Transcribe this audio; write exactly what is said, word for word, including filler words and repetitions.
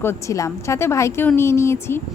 করছিলাম, সাথে ভাইকেও নিয়ে নিয়েছি।